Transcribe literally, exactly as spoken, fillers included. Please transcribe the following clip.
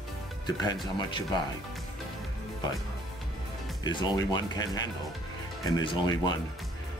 Depends how much you buy. But there's only one Ken Hendel, and there's only one.